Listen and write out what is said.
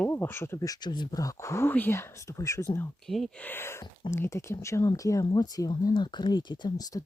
Що тобі щось бракує, з тобою щось не окей. І таким чином ті емоції, вони накриті цим стидом.